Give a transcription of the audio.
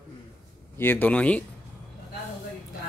ये दोनों ही।